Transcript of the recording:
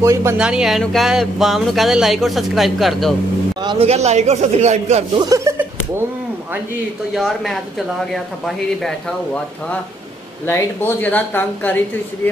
कोई बंदा नहीं आया, कहा वाम कह लाइक और सब्सक्राइब कर दो, वाम कहा लाइक और सब्सक्राइब कर दो। बूम। हाँ जी, तो यार मैं तो चला गया था, बाहर ही बैठा हुआ था, लाइट बहुत ज़्यादा तंग कर रही थी इसलिए।